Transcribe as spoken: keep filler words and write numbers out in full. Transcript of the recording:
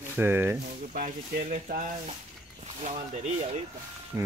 Sí. Lo que pasa es que él está en lavandería ahorita.